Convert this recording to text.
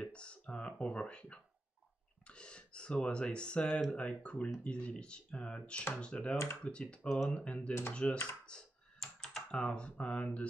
Over here. So as I said, I could easily change that out, put it on, and then just have the